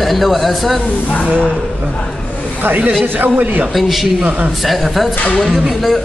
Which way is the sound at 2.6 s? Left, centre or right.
Right.